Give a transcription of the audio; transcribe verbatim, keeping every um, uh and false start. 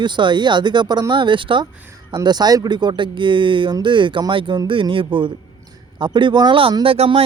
Use ஆகி அதுக்கப்புறம் தான் வேஸ்ட்டாக அந்த சாயல்குடி கோட்டைக்கு வந்து கம்மாய்க்கு வந்து நீர் போகுது. அப்படி போனாலும் அந்த கம்மாய்.